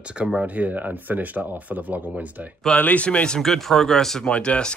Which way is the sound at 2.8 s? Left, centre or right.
Left.